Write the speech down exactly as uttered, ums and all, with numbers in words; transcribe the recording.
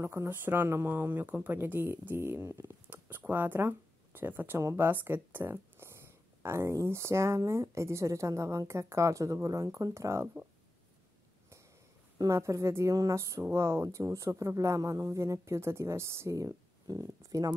Lo conosceranno, ma è un mio compagno di, di squadra, cioè facciamo basket eh, insieme e di solito andavo anche a calcio dove lo incontravo, ma per via di una sua o di un suo problema non viene più da diversi, fino a